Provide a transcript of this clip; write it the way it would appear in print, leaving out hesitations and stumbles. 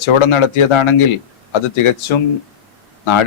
കച്ചവടം നടത്തിയതാണെങ്കിൽ അത് തികച്ചും നാട്.